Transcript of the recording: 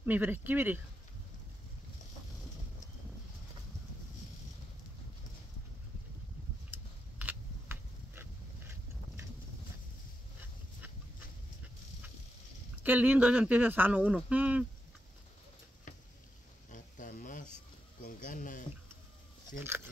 Mi fresquibiri. Qué lindo es sentirse sano uno. Hasta más con ganas.